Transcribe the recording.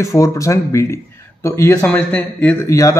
4% BD। तो ये समझते हैं, ये याद।